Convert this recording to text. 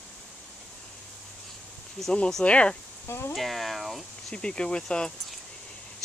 She's almost there. Down. She'd be good with.